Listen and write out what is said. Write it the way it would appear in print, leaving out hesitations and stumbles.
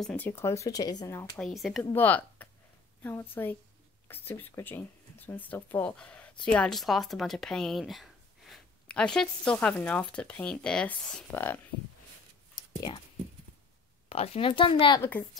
Isn't too close, which it isn't. I'll play use it, but look, now it's like super squishy. This one's still full. So yeah, I just lost a bunch of paint. I should still have enough to paint this, but yeah. Probably shouldn't have done that because it's